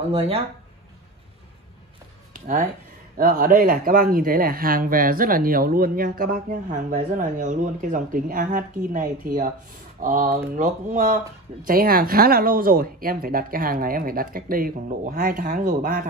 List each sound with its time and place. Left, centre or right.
0.1 s speech: right
3.2 s speech: right